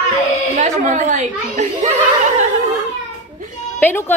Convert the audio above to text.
Imagine we're like Peb lub ko.